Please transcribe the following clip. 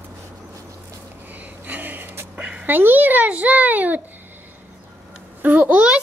Они рожают в